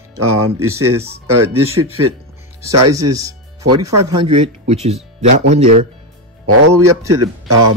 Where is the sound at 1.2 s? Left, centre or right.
Right.